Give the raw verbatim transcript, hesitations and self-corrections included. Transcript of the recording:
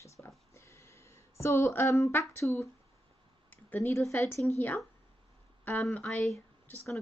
As well. So um, back to the needle felting here. Um, I just gonna